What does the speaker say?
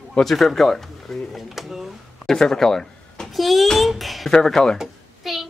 What's your favorite color? Green and blue. Your favorite color? Pink. Your favorite color? Pink.